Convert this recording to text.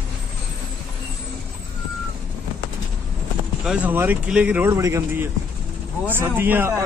Guys हमारे किले की रोड बड़ी गंदी है, सदियां।